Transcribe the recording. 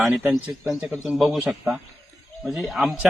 आणि त्यांच्याकडे तुम्ही बघू शकता, म्हणजे आमच्या.